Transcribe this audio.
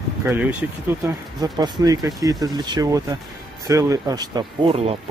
Колесики тут запасные какие-то для чего-то. Целый аж топор, лопата.